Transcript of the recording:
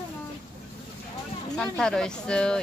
산타루이스.